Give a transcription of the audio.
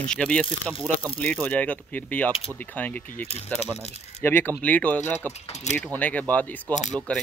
जब ये सिस्टम पूरा कंप्लीट हो जाएगा तो फिर भी आपको दिखाएंगे कि ये किस तरह बना है। जब ये कंप्लीट होएगा, कंप्लीट होने के बाद इसको हम लोग करेंगे।